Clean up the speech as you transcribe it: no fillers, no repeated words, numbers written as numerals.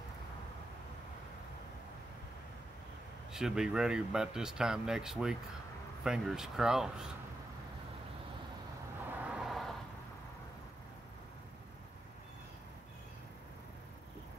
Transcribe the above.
Should be ready about this time next week. Fingers crossed.